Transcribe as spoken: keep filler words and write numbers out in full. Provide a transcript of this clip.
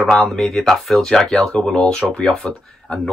Around the media that Phil Jagielka will also be offered another.